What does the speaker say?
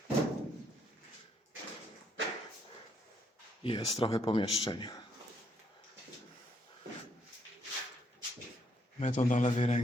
Jest trochę pomieszczeń. Metoda lewej ręki.